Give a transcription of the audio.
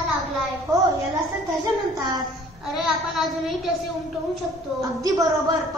लागलाय. हो, याला तर ठसे म्हणतात. अरे, आपण अजूनही ठसे उमटवू शकतो. अगदी बरोबर.